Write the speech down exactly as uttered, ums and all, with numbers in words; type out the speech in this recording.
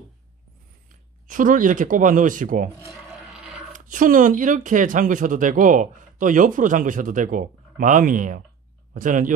추를 이렇게 꼽아 넣으시고, 추는 이렇게 잠그셔도 되고 또 옆으로 잠그셔도 되고 마음이에요. 저는.